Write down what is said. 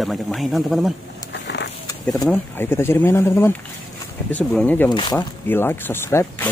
Ada banyak mainan teman-teman. Oke teman-teman, ayo kita cari mainan teman-teman. Tapi sebelumnya jangan lupa di like, subscribe, dan